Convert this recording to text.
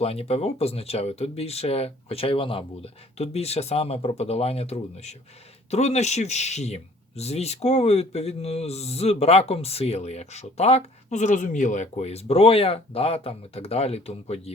Плані ПВО позначали, тут більше, хоча й вона буде, тут більше саме про подолання труднощів. Труднощів з чим? З військовою, відповідно, з браком сили, якщо так, ну, зрозуміло, якої зброя, да, там і так далі, тому подібне.